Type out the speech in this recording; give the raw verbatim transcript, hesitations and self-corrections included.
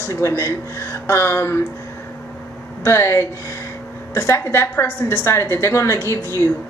Women. Um, but the fact that that person decided that they're gonna give you